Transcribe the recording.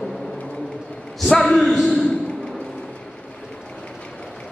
S'amuse.